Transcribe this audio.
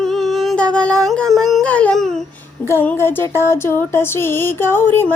ధవలాంగమంగళం గంగజటాజూట Shri Gauri.